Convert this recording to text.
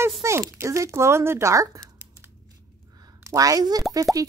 Guys think, is it glow in the dark? Why is it 50?